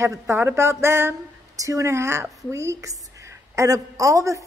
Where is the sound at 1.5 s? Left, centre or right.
Right.